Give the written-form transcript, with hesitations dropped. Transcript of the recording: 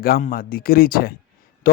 ગામમાં દીકરી છે. તો.